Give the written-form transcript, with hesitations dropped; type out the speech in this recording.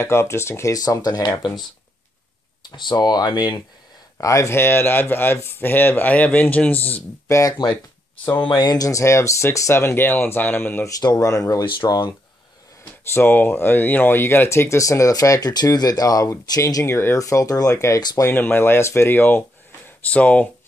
Up just in case something happens. So, I mean, I have engines back. Some of my engines have 6-7 gallons on them, and they're still running really strong. So, you know, you got to take this into the factor too, that changing your air filter, like I explained in my last video. So,